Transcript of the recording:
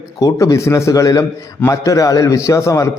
കൂട്ടു ബിസിനസ്സുകളിലും മറ്റൊരാളിൽ വിശ്വാസം.